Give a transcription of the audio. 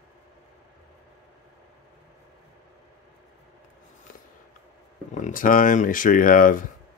One time, make sure you have